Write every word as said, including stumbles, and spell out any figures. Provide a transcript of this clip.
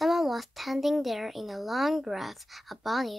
Someone was standing there in a long dress, a bonnet.